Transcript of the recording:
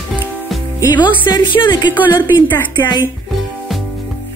¿Y vos, Sergio, de qué color pintaste ahí?